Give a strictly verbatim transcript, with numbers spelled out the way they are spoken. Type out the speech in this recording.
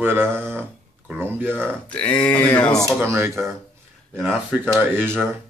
Colombia, I mean, the whole South America, in Africa, Asia.